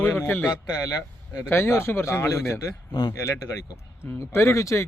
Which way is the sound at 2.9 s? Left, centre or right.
Left.